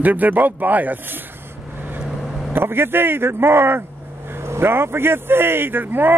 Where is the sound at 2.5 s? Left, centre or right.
Right.